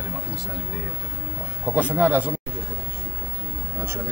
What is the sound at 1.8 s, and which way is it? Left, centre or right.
Speech, right.